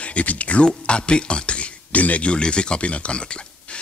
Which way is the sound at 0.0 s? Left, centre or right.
Left.